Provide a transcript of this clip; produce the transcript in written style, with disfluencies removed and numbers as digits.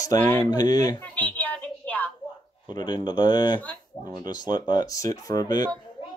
Stand here. Put it into there, and we'll just let that sit for a bit.